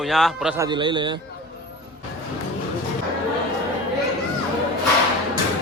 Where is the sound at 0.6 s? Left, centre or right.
Centre.